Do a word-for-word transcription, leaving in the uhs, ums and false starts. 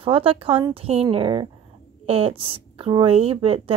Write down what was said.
For the container, it's gray, but the